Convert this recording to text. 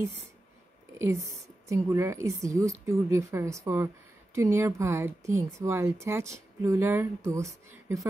These is singular is used to refer for to nearby things, while that plural those refer.